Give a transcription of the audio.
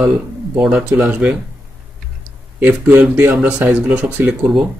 Border চলে আসবে। F12 দিয়ে আমরা সাইজগুলো সব সিলেক্ট করব।